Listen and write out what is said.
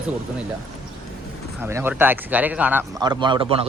കൊടുക്കുന്നില്ല. പിന്നെ കുറേ ടാക്സിക്കാരെയൊക്കെ കാണാം, അവിടെ പോകണം ഇവിടെ പോകണം.